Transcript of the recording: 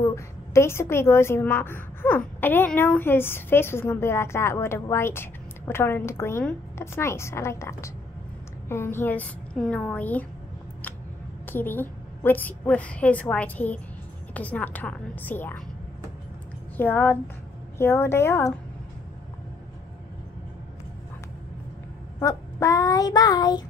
Basically glows even more. Huh, I didn't know his face was going to be like that, where the white will turn into green. That's nice. I like that. And here's Noi Kitty, which with his white, it does not turn. So yeah. Here they are. Well, bye-bye.